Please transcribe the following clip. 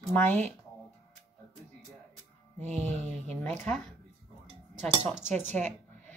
ไหม นี่เห็นไหมคะ เฉาะเฉาะแฉะแฉะ